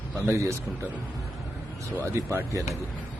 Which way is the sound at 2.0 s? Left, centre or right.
Right.